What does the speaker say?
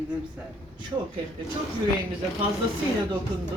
Çok hem de çok yüreğimize fazlasıyla dokundu.